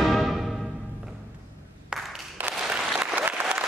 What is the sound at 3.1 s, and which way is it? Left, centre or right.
Applause, right.